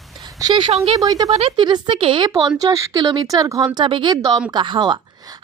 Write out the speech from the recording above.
সে সঙ্গে বইতে পারে 30 থেকে 50 কিলোমিটার ঘন্টা বেগে দমকা হাওয়া।